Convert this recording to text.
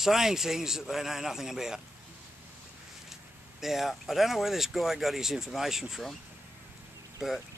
Saying things that they know nothing about. Now, I don't know where this guy got his information from, but